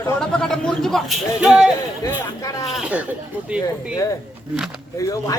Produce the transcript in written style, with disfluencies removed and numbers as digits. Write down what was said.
உடம்ப கட்ட முறிஞ்சுக்கோ. குட்டி குட்டி. ஐயோ.